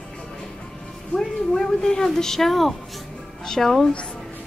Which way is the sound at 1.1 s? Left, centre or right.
Centre.